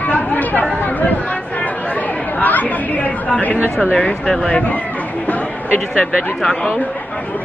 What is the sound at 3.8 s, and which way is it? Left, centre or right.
Speech, left.